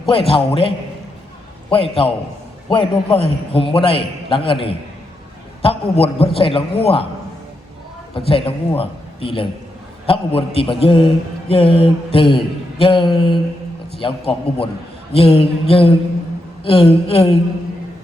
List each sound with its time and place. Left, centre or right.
0.1 s a man's voice: centre
1.7 s a man's voice: centre
8.1 s a man's voice: centre